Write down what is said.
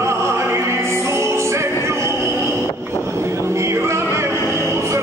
Branili su zemlju i rame uz